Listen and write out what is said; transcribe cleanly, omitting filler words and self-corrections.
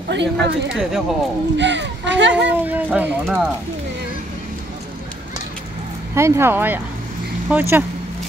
Hay thầu à? Thôi chưa.